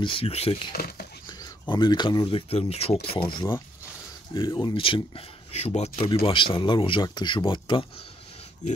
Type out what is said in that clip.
Yüksek. Amerikan ördeklerimiz çok fazla. Onun için Şubat'ta bir başlarlar. Ocak'ta, Şubat'ta.